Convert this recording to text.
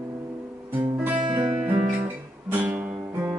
(no speech)